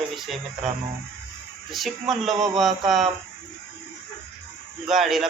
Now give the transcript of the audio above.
विषय मित्रांनो, तर शिक म्हणलं बाबा काम गाडीला.